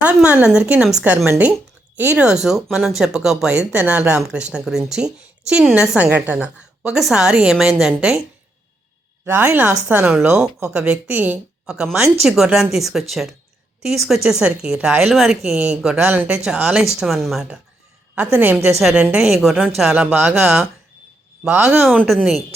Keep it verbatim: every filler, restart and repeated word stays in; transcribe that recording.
అభిమానులందరికీ నమస్కారం అండి. ఈరోజు మనం చెప్పుకోబోయేది తెనాలి రామకృష్ణ గురించి చిన్న సంఘటన. ఒకసారి ఏమైందంటే, రాయల ఆస్థానంలో ఒక వ్యక్తి ఒక మంచి గుర్రాన్ని తీసుకొచ్చాడు. తీసుకొచ్చేసరికి రాయల వారికి గుర్రాలంటే చాలా ఇష్టం అన్నమాట. అతను ఏం చేశాడంటే, ఈ గుర్రం చాలా బాగా బాగా ఉంటుంది.